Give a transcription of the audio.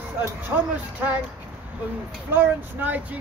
And Thomas Tank and Florence Nightingale.